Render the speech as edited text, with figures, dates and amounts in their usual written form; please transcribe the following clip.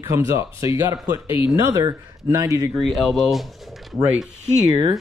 Comes up. So you got to put another 90-degree elbow right here.